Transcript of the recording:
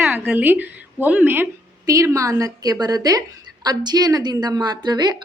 ಆಗಲಿ ಒಮ್ಮೆ ತೀರ್ಮಾನಕ್ಕೆ ಬರದೆ ಅಧ್ಯಯನದಿಂದ ಮಾತ್ರವೇ.